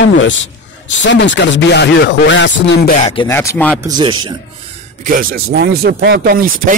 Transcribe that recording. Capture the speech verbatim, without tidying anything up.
Homeless, someone's got to be out here harassing them back, and that's my position. Because as long as they're parked on these pavements,